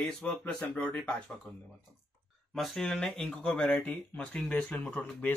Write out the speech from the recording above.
Lace work plus embroidery patch work ఉంది మొత్తం. Muslin అనే ఇంకొక variety. Muslin base లో టోటల్ బేస్.